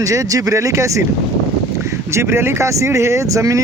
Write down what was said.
म्हणजे gibberellic acid. Gibberellic acid हे जमिनी.